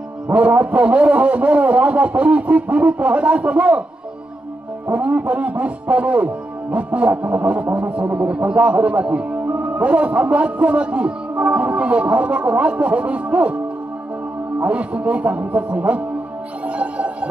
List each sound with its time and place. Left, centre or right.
0.3 s a man's voice: right
4.8 s a man's voice: right
14.6 s a man's voice: right
16.6 s music: right